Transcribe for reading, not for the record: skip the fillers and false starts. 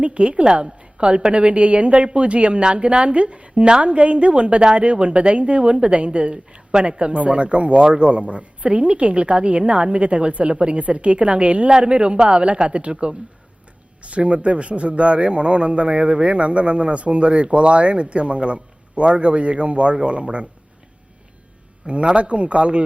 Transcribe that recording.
கேட்கலாம். கால் பண்ண வேண்டிய எண்கள் 044 4596 9595. வணக்கம் சார். வணக்கம், வாழ்க வளமுடன். சார், இன்னைக்கு எங்களுக்காக என்ன ஆன்மீக தகவல் சொல்ல போறீங்க சார்? கேட்க நாங்க எல்லாருமே ரொம்ப ஆவலா காத்துட்டு இருக்கோம். ஸ்ரீமத்தே விஷ்ணு சித்தாரே மனோநந்தன ஏதவே நந்தநந்தன சுந்தரே கோதாய நித்தியமங்கலம். வாழ்க வையகம், வாழ்க வளமுடன். நடக்கும் கால்கள்.